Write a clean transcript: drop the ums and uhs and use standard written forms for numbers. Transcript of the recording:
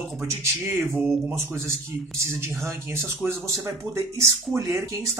Competitivo, ou algumas coisas que precisa de ranking, essas coisas, você vai poder escolher quem está.